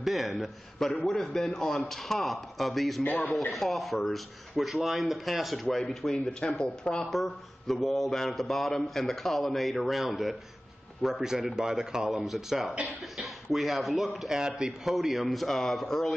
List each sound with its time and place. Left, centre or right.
0.0 s speech: centre
6.4 s speech: centre
7.1 s speech: centre
14.3 s speech: centre
15.0 s speech: centre